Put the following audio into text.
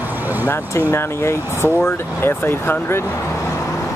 A 1998 Ford F800.